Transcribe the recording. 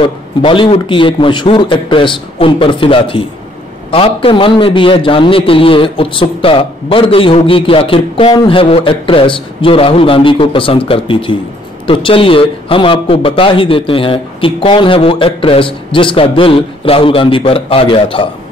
बॉलीवुड की एक मशहूर एक्ट्रेस उन पर फिदा थी। आपके मन में भी यह जानने के लिए उत्सुकता बढ़ गई होगी कि आखिर कौन है वो एक्ट्रेस जो राहुल गांधी को पसंद करती थी। तो चलिए हम आपको बता ही देते हैं कि कौन है वो एक्ट्रेस जिसका दिल राहुल गांधी पर आ गया था।